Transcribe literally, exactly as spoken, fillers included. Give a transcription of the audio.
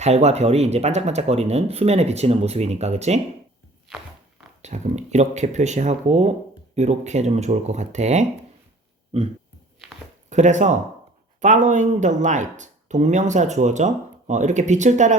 달과 별이 이제 반짝반짝거리는 수면에 비치는 모습이니까, 그치? 자, 그럼 이렇게 표시하고 이렇게 해주면 좋을 것 같아. 음. 그래서 following the light 동명사 주어죠. 어, 이렇게 빛을 따라.